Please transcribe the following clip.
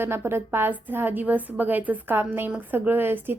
ना परत 5-6 दिवस बघायचंच काम नाही, मग सगळं व्यवस्थित.